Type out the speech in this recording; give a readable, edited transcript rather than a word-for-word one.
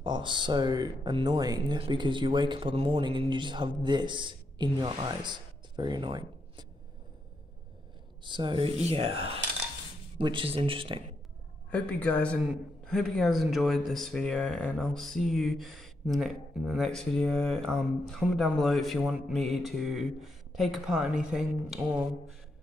Are so annoying because you wake up in the morning and you just have this in your eyes. It's very annoying. So yeah, which is interesting. Hope you guys enjoyed this video, and I'll see you in the next video. Comment down below if you want me to take apart anything or.